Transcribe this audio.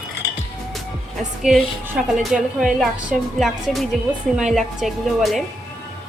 আজকে সকালে জলখাবারে লাকসা ভিজেবো, সিমাই লাকসা এগুলো বলে।